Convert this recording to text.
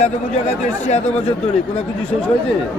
এত জায়গাতে এসছি এত বছর ধরে, কোনো কিছু শেষ হয়েছে?